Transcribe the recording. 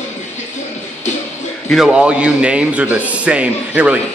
You know, all you names are the same, and it really